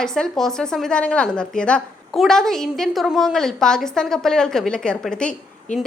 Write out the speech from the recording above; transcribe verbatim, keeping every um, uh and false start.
Parcel, postal സംവിധാനങ്ങളാണ് നിർത്തിയത്. കൂടാതെ ഇന്ത്യൻ തുറമുഖങ്ങളിൽ പാകിസ്ഥാൻ കപ്പലുകൾക്ക് വിലക്കേർപ്പെടുത്തി. ഇന്ത്യ.